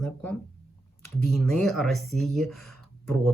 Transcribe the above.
Війни Росії проти.